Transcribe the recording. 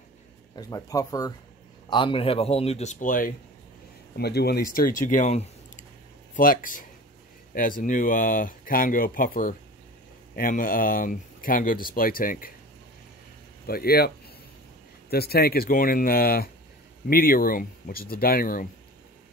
There's my puffer. I'm going to have a whole new display. I'm going to do one of these 32-gallon flex as a new Congo puffer and Congo display tank. But yeah, this tank is going in the media room, which is the dining room.